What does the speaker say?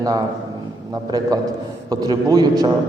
Наприклад, потребуюча.